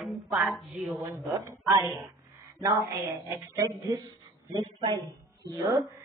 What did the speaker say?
Part01.rar. Now I extract this zip file here.